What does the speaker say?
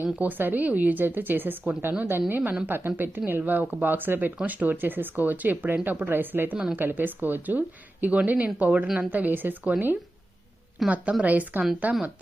ఇంకోసారి యూజ్ అయితే చేసేసుకుంటాను. దాన్ని మనం పక్కన పెట్టి నిల్వ ఒక బాక్స్లో పెట్టుకొని స్టోర్ చేసేసుకోవచ్చు. ఎప్పుడంటే అప్పుడు రైస్లో అయితే మనం కలిపేసుకోవచ్చు. ఇగోండి, నేను పౌడర్ని అంతా వేసేసుకొని మొత్తం రైస్కి అంతా మొత్తం.